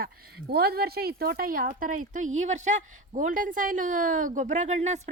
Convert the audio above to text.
ಹೋದ ವರ್ಷ ಈ ತೋಟ ಯಾವ ಥರ ಇತ್ತು, ಈ ವರ್ಷ ಗೋಲ್ಡನ್ ಸಾಯಿಲ್ ಗೊಬ್ಬರಗಳನ್ನ.